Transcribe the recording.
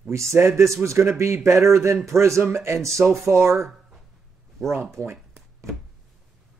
We said this was going to be better than Prizm, and so far, we're on point.